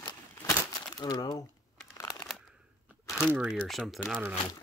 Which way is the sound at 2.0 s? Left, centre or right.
Left.